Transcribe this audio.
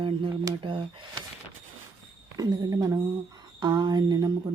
అంటున్నారు అనమాట. ఎందుకంటే మనం ఆయన్ని నమ్ముకున్న.